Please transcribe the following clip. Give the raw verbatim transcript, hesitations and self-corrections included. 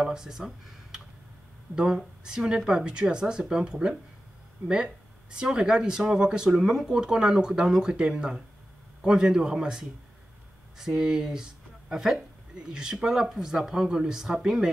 Voilà, c'est ça. Donc, si vous n'êtes pas habitué à ça, c'est pas un problème. Mais si on regarde ici, on va voir que c'est le même code qu'on a dans notre terminal, qu'on vient de ramasser. C'est, en fait, je suis pas là pour vous apprendre le scraping, mais